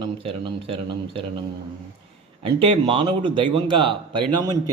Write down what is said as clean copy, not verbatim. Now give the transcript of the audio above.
శరణం శరణం శరణం. అంటే మానవుడు దైవంగా పరిణామం.